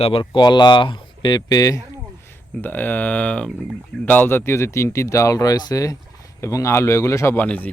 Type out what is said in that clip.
তারপর কলা, পেঁপে, ডাল জাতীয় যে তিনটি ডাল রয়েছে এবং আলু, এগুলো সব বাণিজ্যিক।